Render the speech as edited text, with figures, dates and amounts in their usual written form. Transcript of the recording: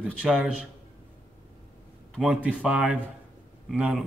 Charge 25 nano.